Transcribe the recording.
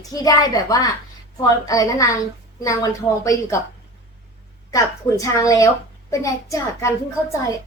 ที่ได้แบบว่า พออะไรนะนางวันทองไปอยู่กับขุนช้างแล้ว เป็นไงจากกันเพิ่งเข้าใจ